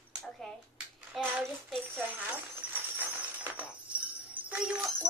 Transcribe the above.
Okay. And I'll just fix her house. Yes. So you want?